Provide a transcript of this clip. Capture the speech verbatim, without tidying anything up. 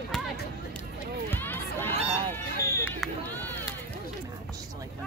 Matched, like when.